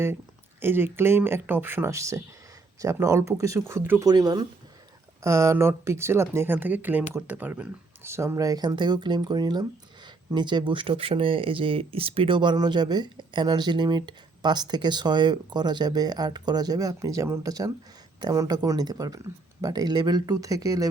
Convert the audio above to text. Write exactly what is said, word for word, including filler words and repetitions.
এই যে ক্লেম একটা অপশন আসছে যে আপনার অল্প কিছু ক্ষুদ্র পরিমাণ not pixel আপনি এখান থেকে ক্লেম করতে পারবেন। সো আমরা এখান থেকেও ক্লেম করে নিলাম। নিচে বুস্ট অপশনে এই যে স্পিডও বাড়ানো যাবে, এনার্জি লিমিট পাঁচ থেকে ছয় করা যাবে, আট করা যাবে, আপনি যেমনটা চান তেমনটা করে নিতে পারবেন। বাট এই লেভেল টু থেকে লেভেল